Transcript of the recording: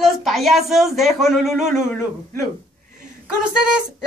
Los payasos de Honolulu. Con ustedes,